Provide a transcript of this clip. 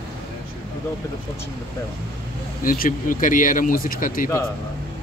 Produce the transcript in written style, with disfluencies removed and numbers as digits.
I da opet da počnem da pevam. Znači, karijera muzička te ipak. Da.